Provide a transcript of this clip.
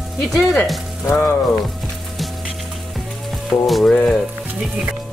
You did it. No. Full red.